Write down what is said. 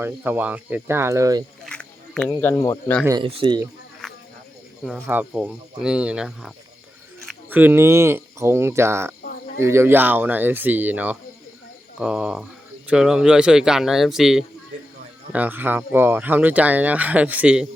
สว่างเจิดจ้าเลย เห็นกันหมดนะ FC นะครับผมนี่นะครับ คืนนี้คงจะอยู่ยาวๆนะ FC เนาะ ก็ช่วยร่วมด้วยช่วยกันนะ FC นะครับ ก็ทำด้วยใจนะ FC.